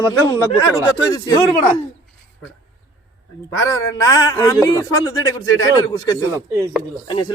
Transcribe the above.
আমার দেখুন লাগবো তো। আড়ুটা থই দিছি। দূর বড়া। বারে না, আমি সন্ধ্যা যেটা করছি এটা ঘুষ খাইছিলাম। এই যে দিলাম।